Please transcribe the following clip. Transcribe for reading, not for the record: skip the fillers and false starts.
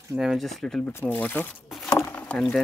Then just little bit more water, and then.